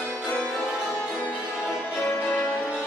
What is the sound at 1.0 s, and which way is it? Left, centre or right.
Music, left.